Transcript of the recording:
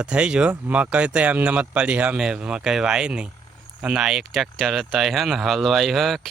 થઈ ગયો. મકાઈ તો એમને મત પડી હે, અમે મકાઈ વાય નહીં. અને આ એક ટ્રેક્ટર હતા હે ને હલવાઈ હે.